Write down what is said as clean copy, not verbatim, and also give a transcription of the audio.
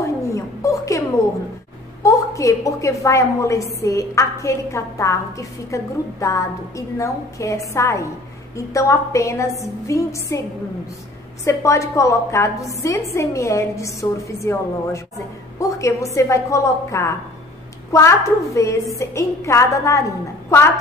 Morninho. Por que morno? Por quê? Porque vai amolecer aquele catarro que fica grudado e não quer sair. Então, apenas 20 segundos. Você pode colocar 200 ml de soro fisiológico, porque você vai colocar 4 vezes em cada narina. 4